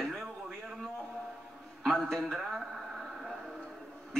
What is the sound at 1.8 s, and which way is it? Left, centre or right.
Speech, centre.